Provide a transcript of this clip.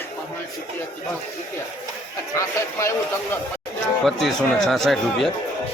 65, 70, 70, 66માં એવું ચંગર. 2566 રૂપિયા.